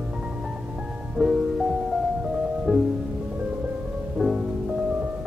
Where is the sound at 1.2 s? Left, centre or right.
Centre.